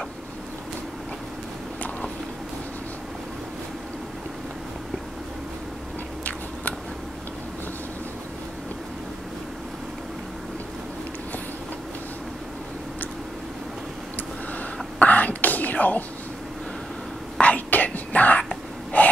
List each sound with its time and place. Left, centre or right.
15.0 s whispering: left
17.4 s whispering: left
18.4 s whispering: centre